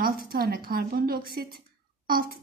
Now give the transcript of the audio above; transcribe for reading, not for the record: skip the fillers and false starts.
6 tane karbondioksit, 6